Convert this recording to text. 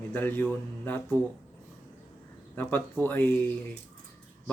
Medalyon, lahat po. Dapat po ay.